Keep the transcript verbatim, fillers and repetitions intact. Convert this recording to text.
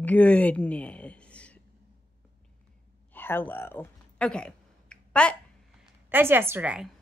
Goodness. Hello. Okay, but that's yesterday.